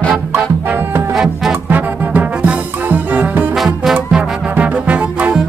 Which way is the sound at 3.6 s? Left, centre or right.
Centre.